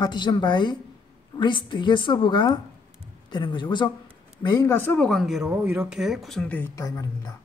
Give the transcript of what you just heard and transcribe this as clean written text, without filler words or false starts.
Partition by list, 이게 sub가 되는 거죠. 그래서 메인과 sub 관계로 이렇게 구성되어 있다 이 말입니다.